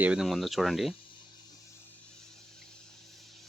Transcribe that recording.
ఏ విధంగా ఉందో చూడండి.